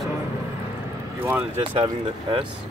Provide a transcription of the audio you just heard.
You want it just having the S?